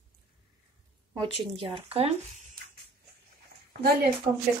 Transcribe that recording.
Очень яркая. Далее в комплект.